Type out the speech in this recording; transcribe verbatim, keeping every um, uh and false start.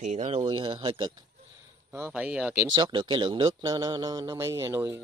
Thì nó nuôi hơi cực, nó phải kiểm soát được cái lượng nước nó nó nó nó mới nuôi.